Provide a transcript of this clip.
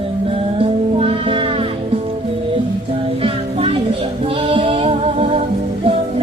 ควาย นางควายเสียงเอง